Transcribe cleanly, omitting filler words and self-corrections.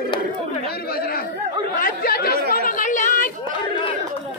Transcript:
चष्मा पकडला.